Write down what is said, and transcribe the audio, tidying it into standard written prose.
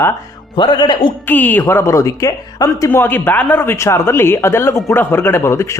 ಹೊರಗಡೆ ಉಕ್ಕಿ ಹೊರಬರೋದಿಕ್ಕೆ, ಅಂತಿಮವಾಗಿ ಬ್ಯಾನರ್ ವಿಚಾರದಲ್ಲಿ ಅದೆಲ್ಲವೂ ಕೂಡ ಹೊರಗಡೆ ಬರೋದಕ್ಕೆ.